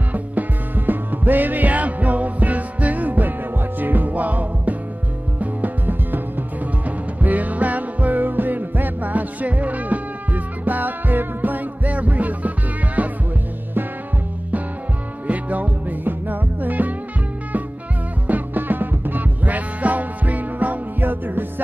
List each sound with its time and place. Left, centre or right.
0.1 s music: right
15.2 s music: right
18.2 s music: right